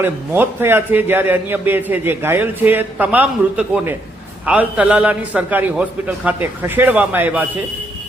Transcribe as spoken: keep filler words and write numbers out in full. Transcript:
મોત થયા છે, જ્યારે અન્ય બે છે જે ઘાયલ છે. તમામ મૃતકોને હાલ તલાલાની સરકારી હોસ્પિટલ ખાતે ખસેડવામાં આવ્યા છે.